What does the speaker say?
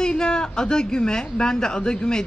Adagüme, ben de Adagüme.